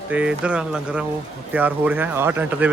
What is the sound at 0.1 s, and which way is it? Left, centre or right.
Speech, centre.